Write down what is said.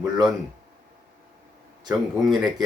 물론 전 국민에게.